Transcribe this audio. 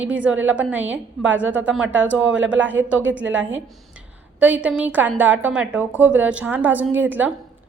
भिजवलेला पण नाही आहे. बाजारात आता मटार जो अवेलेबल आहे तो घेतलेला आहे. तर इथे मी कांदा, टोमॅटो, खोबरं छान भाजून घेतलं.